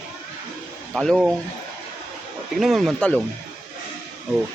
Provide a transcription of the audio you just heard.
Talong. O, tingnan mo naman talong. Oh.